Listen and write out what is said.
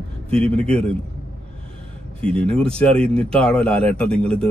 ഫിലിമിന് കയറുന്നു. ഫിലിമിനെ കുറിച്ച് അറിഞ്ഞിട്ടാണോ ലാലേട്ടൻ നിങ്ങളിത്?